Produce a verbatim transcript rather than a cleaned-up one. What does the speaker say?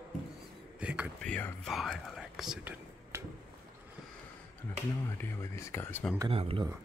There could be a vile accident. And I've no idea where this goes, but I'm going to have a look.